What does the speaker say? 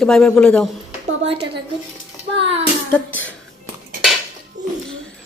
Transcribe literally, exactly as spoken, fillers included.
Bye bye বলে দাও। বাবা, tata, good bye. ধ্যাৎ।